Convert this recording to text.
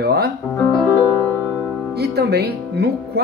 E também no